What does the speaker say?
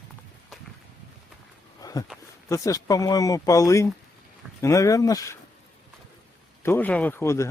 Та це ж, по-моєму, полинь. І, наверное, ж теж виходить.